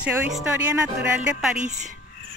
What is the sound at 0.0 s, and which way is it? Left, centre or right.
Speech, centre.